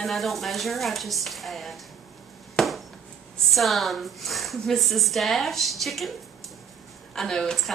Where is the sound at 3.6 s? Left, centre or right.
Centre.